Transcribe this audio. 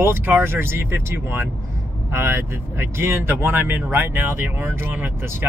Both cars are Z51. Again, the one I'm in right now, the orange one with the sky.